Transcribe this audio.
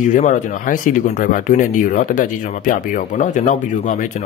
ဒီထဲမှာတော့ကျွန်တော် HiSilicon driver သွင်းတဲ့နည်းကိုတော့တက်တက်ကြီးကျွန်တော်မပြပေးတော့ဘူးပေါ့နော်။ကျွန်တော်နောက်ဗီဒီယိုမှာပဲကျွန်တော်။